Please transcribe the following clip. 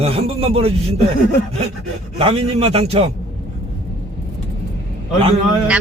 한 분만 보내주신대. 남인님만 당첨. 아니,